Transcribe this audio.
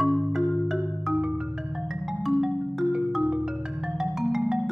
(no speech)